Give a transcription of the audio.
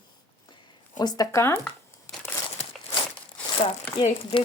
Ось така. Так, я їх десь.